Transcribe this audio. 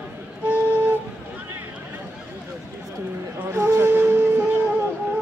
इसको और ऊंचा करें।